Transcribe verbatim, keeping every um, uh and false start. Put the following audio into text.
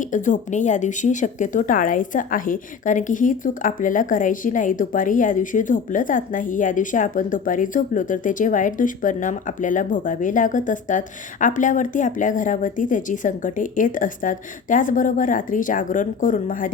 झोपणे या दिवशी शक्यतो टाळायचं आहे, कारण की ही चूक आपल्याला करायची नाही. दुपारी या दिवशी झोपलं जात नाही. या दिवशी आपण दुपारी झोपलो तर त्याचे वाईट दुष्परिणाम आपल्याला भोगावे लागत असतात. आपल्यावरती, आपल्या घरावरती त्याची संकटे येत असतात. त्याचबरोबर रात्री जागरण करून महादेव.